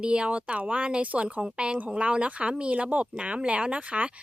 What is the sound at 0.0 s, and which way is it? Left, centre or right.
Speech, right.